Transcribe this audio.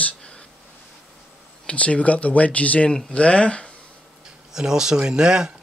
You can see we've got the wedges in there and also in there.